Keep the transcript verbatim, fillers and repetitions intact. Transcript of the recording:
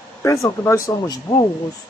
Pensam que nós somos burros.